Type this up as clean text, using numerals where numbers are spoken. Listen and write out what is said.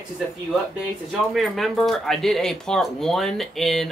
Next is a few updates. As y'all may remember, I did a part one in